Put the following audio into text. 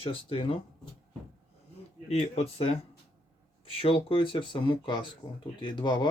Частину. І оце вщолкується в саму каску. Тут є два.